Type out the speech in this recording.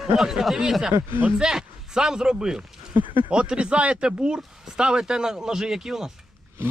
Хлопці, дивіться, оце сам зробив. Отрізаєте бур, ставите на ножи, які у нас?